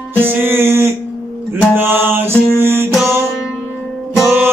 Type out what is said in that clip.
Si، لا، سي، دو، دو.